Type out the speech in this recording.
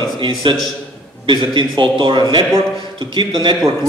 In such Byzantine fault-tolerant network to keep the network.